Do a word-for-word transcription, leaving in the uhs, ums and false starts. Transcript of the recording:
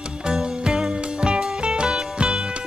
(no speech)